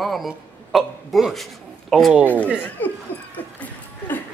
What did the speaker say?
Obama. Oh. Bush. Oh.